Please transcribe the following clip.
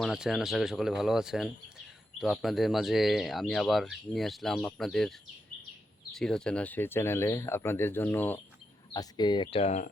কেমন আছেন? আশা করি সকলে ভালো আছেন। তো আপনাদের মাঝে আমি আবার নিয়ে আসলাম আপনাদের চিরচেনা সেই চ্যানেলে আপনাদের জন্য আজকে একটা।